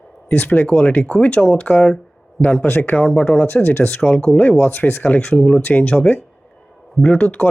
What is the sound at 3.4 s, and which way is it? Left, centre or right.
Speech, left.